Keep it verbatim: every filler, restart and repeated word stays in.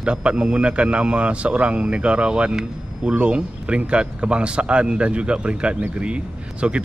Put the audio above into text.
Dapat menggunakan nama seorang negarawan ulung peringkat kebangsaan dan juga peringkat negeri. So kita